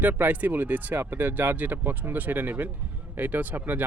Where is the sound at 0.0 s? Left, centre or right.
Right.